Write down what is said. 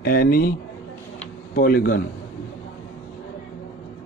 Any polygon.